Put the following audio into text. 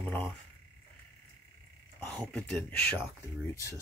Coming off. I hope it didn't shock the root system.